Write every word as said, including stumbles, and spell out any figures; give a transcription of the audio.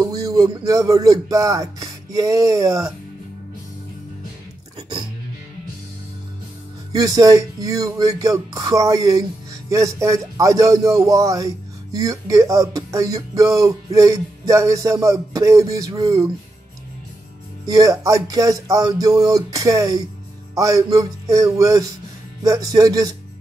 We will never look back. Yeah. You say you wake up crying. Yes, and I don't know why. You get up and you go lay down inside my baby's room. Yeah, I guess I'm doing okay. I moved in with the strangest.